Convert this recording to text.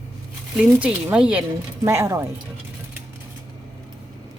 ลิ้นจี่ไม่เย็นไม่อร่อย